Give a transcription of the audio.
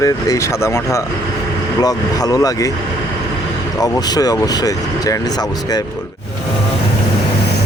এই সাদামাঠা ব্লগ ভালো লাগে তো অবশ্যই অবশ্যই চ্যানেলটি সাবস্ক্রাইব করবে।